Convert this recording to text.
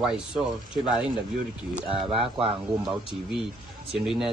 Waiso, twĩ vaa interview vaa kwa Ngũmbaũ TV, syĩndũ ine.